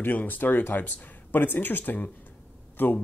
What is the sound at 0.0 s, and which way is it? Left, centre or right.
Speech, left.